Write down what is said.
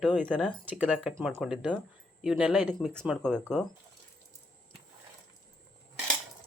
ಈ ಥರ ಚಿಕ್ಕದಾಗಿ ಕಟ್ ಮಾಡ್ಕೊಂಡಿದ್ದು, ಇವನ್ನೆಲ್ಲ ಇದಕ್ಕೆ ಮಿಕ್ಸ್ ಮಾಡ್ಕೋಬೇಕು.